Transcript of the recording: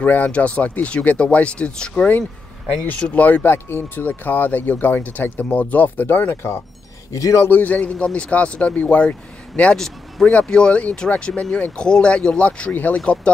Ground just like this. You'll get the wasted screen and you should load back into the car that you're going to take the mods off, the donor car. You do not lose anything on this car, so don't be worried. Now just bring up your interaction menu and call out your luxury helicopter.